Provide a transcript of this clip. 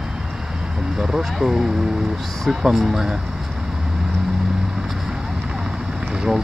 Вот дорожка усыпанная.